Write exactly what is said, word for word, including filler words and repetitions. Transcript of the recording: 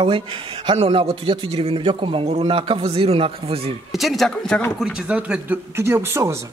Hano ntabwo tujya tugira ibintu byo kumva ngo runaka avuze ibi, runaka avuze ibi. Ikindi cya kabiri nshaka gukurikizaho, twe tugiye gusoza.